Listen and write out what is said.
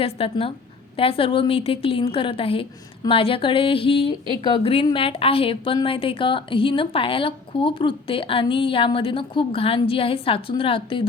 असतात ना, त्या सर्व मी इथे क्लीन करत आहे. माझ्याकडे ही एक ग्रीन मॅट आहे, पण माहिती आहे का, ही ना पायाला खूप रुतते आणि यामध्ये ना खूप घाण जी आहे साचून राहते.